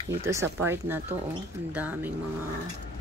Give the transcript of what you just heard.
Dito sa part na to, oh, ang daming mga